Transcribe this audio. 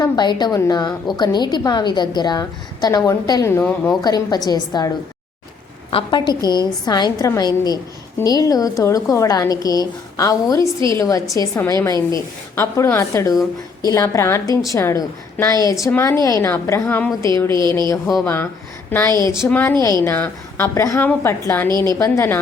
బయట ఉన్న ఒక నీటి బావి దగ్గర తన ఒంటెలను మోకరింపచేస్తాడు. అప్పటికి సాయంత్రమైంది. నీళ్లు తోడుకోవడానికి ఆ ఊరి స్త్రీలు వచ్చే సమయమైంది. అప్పుడు అతడు ఇలా ప్రార్థించాడు: నా యజమాని అయిన అబ్రహాము దేవుడి అయిన యెహోవా, నా యజమాని అయిన అబ్రహాము పట్ల నీ నిబంధన.